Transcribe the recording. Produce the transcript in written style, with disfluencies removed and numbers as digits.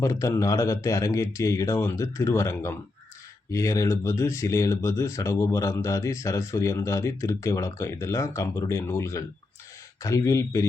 கம்பர் தன் நாடகத்தை அரங்கேற்றிய இடம் வந்து திருவரங்கம். ஏர் எழுபது, சிலை எழுபது, சடகோபர் அந்தாதி, சரஸ்வதி அந்தாதி, திருக்கை வழக்கம் இதெல்லாம் கம்பருடைய நூல்கள். கல்வியில் பெரிய.